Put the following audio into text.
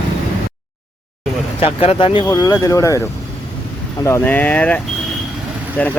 ചക്കരത്തണ്ണി full ഇതിലൂടെ വരും. കണ്ടോ, നേരെ.